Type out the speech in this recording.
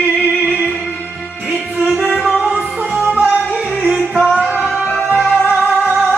いつでもそばにいた。